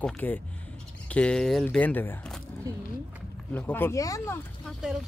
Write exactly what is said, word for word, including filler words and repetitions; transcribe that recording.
Que, que él vende, vea. Sí. Los cocos. Lleno, pero.